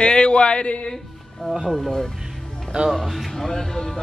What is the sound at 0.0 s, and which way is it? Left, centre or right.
Speech, left.